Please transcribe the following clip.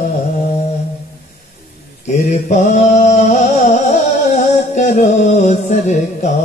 कृपा करो सरकार।